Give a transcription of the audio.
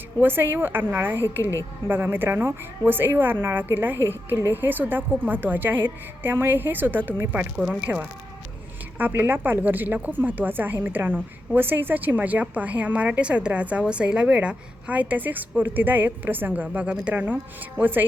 वसई व अर्नाळा हे किल्ले. बघा मित्रांनो, वसई व अर्नाळा किल्ले हे सुद्धा खूप महत्त्वाचे आहेत, त्यामुळे हे सुद्धा तुम्ही पाठ करून ठेवा. आपल्याला पालघर जिल्हा खूप महत्त्वाचा आहे मित्रांनो. वसईचा चिमाजी आप्पा ह्या मराठी सरदाराचा वसईला वेढा हा ऐतिहासिक स्फूर्तिदायक प्रसंग. बघा मित्रांनो, वसई.